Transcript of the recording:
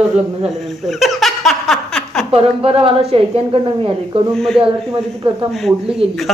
लग्न झाल्यानंतर. ती परंपरा मला शेळक्यांकडनं मिळाली. कडूनमध्ये आल्यावरती माझी ती प्रथा मोडली गेली.